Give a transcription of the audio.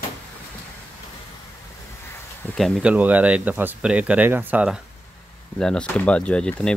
Chemical वगैरह एक दफ़ा स्प्रे करेगा सारा, then उसके बाद जो है जितने।